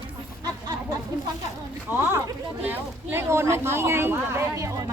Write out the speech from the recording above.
อ๋อ เลขโอนเมื่อกี้ไง เลขที่โอน